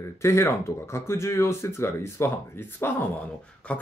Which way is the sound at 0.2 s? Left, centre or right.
Left.